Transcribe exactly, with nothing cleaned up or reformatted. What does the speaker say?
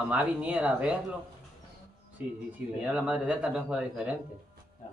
Mamá viniera a verlo, si, si, si viniera la madre de él, tal vez fuera diferente.